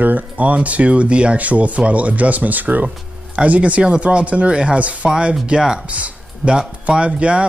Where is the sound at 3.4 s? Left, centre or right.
Right.